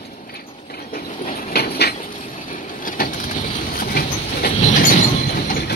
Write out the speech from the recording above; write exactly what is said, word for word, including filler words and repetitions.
(no speech)